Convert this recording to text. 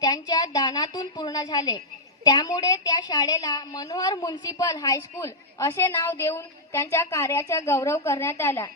त्यांच्या दानातून पूर्ण झाले. त्यामुळे त्या शाळेला मनोहर municipal high school असे नाव देऊन त्यांच्या कार्याचा गौरव करण्यात आला.